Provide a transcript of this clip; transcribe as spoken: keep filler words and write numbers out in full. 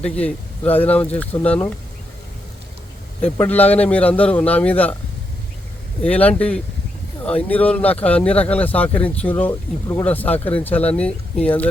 పార్టీకి రాజీనామా చేస్తున్నాను. ఎప్పటిలాగానే మీరందరూ నా మీద ఎలాంటి ఇన్ని రోజులు నాకు అన్ని రకాలుగా సహకరించారో ఇప్పుడు కూడా సహకరించాలని మీ అందరి.